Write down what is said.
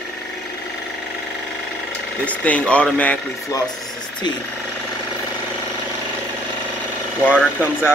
This thing automatically flosses his teeth. Water comes out.